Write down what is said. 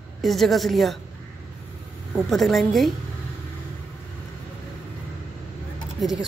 इस जगह से लिया, ऊपर तक लाइन गई। ये देखिए।